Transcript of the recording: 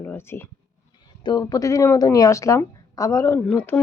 আছি। তো প্রতিদিনের মতো নিয়ে আসলাম আবারও নতুন।